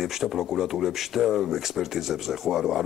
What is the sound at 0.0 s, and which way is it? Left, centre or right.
A man's voice, centre.